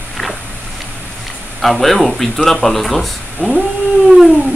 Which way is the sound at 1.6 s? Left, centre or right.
Centre.